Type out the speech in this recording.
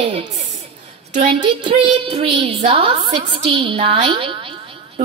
23 threes are 69.